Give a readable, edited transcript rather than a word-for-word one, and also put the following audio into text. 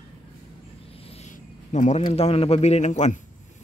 Na mura nang taon na napabilin ang kuan.